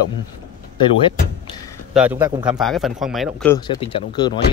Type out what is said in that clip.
Đầy đủ hết. Giờ chúng ta cùng khám phá cái phần khoang máy động cơ xem tình trạng động cơ nó như.